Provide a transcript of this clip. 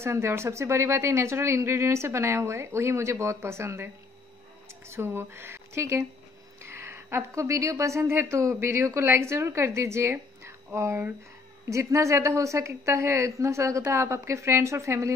पसंद है। और सबसे बड़ी बात, ये नेचुरल इंग्रेडिएंट से बनाया हुआ है, वही मुझे बहुत पसंद है। सो ठीक है, आपको वीडियो पसंद है तो वीडियो को लाइक ज़रूर कर दीजिए और जितना ज़्यादा हो सकता है इतना ज़्यादा आप आपके फ्रेंड्स और फैमिली।